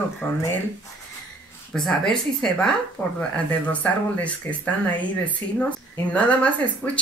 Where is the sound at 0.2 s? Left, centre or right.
Centre.